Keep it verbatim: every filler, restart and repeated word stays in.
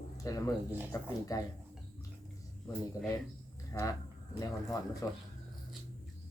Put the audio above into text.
แต่ละมื้อกินกับปิ้งไก่ มื้อนี้ก็เลยหาแนวฮ้อนๆมาสด